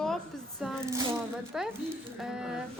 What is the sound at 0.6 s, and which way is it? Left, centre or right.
Speech, centre.